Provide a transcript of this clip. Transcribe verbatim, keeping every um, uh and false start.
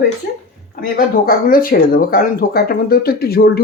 হয়েছে। আমি এবার ধোকাগুলো ছেড়ে দেবো, কারণ ধোকাটার মধ্যেও তো একটু ঝোল।